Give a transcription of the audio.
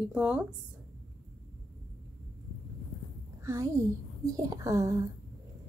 Balls? Hi. Yeah.